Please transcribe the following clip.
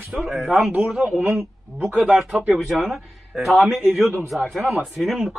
Evet. Ben burada onun bu kadar tap yapacağını tahmin ediyordum zaten ama senin bu